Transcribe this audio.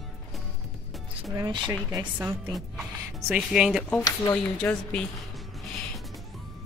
So let me show you guys something. So if you're in the up floor, you'll just be.